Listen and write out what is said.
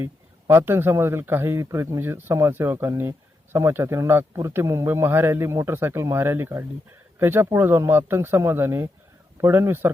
मातंग समाजातील काही म्हणजे समाजसेवकांनी समाजाच्या वतीनं नागपूर ते मुंबई महारॅली, मोटरसायकल महारॅली काढली. त्याच्या पुढे जाऊन मातंग समाजाने फडणवीस.